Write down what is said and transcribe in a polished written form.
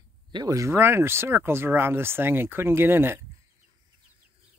It was running circles around this thing and couldn't get in it.